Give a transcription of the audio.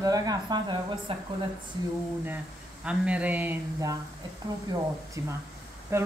Raga, fatela questa a colazione, a merenda, è proprio ottima. Per